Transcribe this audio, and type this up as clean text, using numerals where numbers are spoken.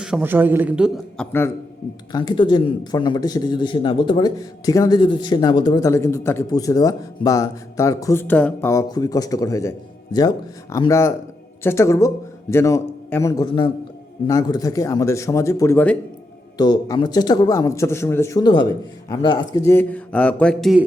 সমস্যা হয়ে গেলে কিন্তু আপনার কাঙ্ক্ষিত যে ফোন নাম্বারটি সেটি যদি সে না বলতে পারে, ঠিকানাটি যদি সে না বলতে পারে, তাহলে কিন্তু তাকে পৌঁছে দেওয়া বা তার খোঁজটা পাওয়া খুবই কষ্টকর হয়ে যায়। যাই হোক, আমরা চেষ্টা করব যেন এমন ঘটনা না ঘটে থাকে আমাদের সমাজে, পরিবারে। তো আমরা চেষ্টা করব আমাদের ছোটো সময়দের সুন্দরভাবে আমরা আজকে যে কয়েকটি।